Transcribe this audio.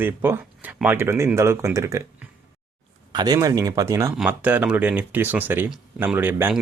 இப்போது மார்க்கெட் வந்து இந்த அளவுக்கு வந்திருக்கு. அதே மாதிரி நீங்கள் பார்த்தீங்கன்னா மற்ற நம்மளுடைய நிஃப்டிஸும் சரி, நம்மளுடைய பேங்க்.